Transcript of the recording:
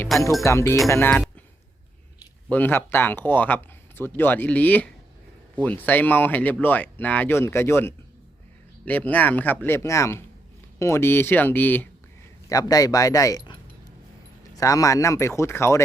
พันธุกรรมดีขนาด เบิ่งครับต่างข้อครับ สุดยอดอีหลี ปุ่นใส่เมาให้เรียบร้อยนาย่นกระย่น เล็บงามครับ เล็บงาม หูดีเชื่องดี จับได้บายได้ สามารถนำไปคุดเขาได้